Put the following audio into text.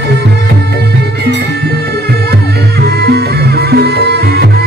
(no speech)